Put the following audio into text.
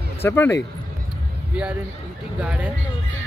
చెప్పండి. We are in Ooty garden.